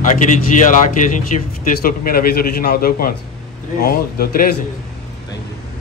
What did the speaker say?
Aquele dia lá que a gente testou a primeira vez o original deu quanto? 13. 11, deu 13? Entendi.